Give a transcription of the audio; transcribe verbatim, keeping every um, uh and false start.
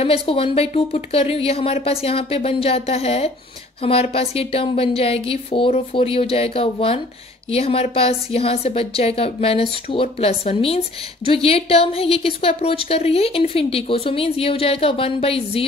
मैं इसको one by two put कर रही हूँ, ये हमारे पास यहाँ पे बन जाता है, हमारे पास ये टर्म बन जाएगी फोर और फोर ये हो जाएगा वन, ये हमारे पास यहाँ से बच जाएगा माइनस टू और plus one. Means जो ये टर्म है ये किसको अप्रोच कर रही है, इन्फिनिटी को। सो मीन्स ये हो जाएगा one by zero.